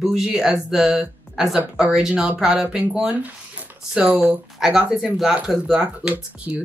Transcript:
Bougie as the original Prada pink one. So I got it in black because black looked cute.